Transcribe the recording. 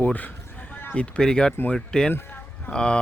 ঈদ ফেরিঘাট ময়ূর ট্রেন।